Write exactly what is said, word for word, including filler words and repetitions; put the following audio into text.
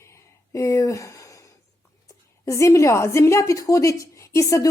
Е, Земля. Земля підходить і садовому.